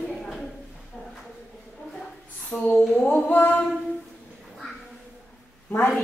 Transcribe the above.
Слово Мария.